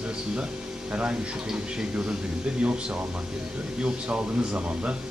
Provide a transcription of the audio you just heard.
Sırasında herhangi şüpheli bir şey görüldüğünde biyopsi almak gerekiyor. Biyopsi aldığınız zaman da